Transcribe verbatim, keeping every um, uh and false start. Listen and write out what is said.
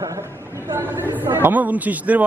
Ama bunun çeşitleri var.